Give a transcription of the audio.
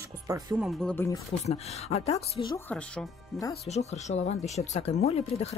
С парфюмом было бы невкусно. А так свежо хорошо. Да, свежо хорошо. Лаванда еще от всякой моли предохраняет.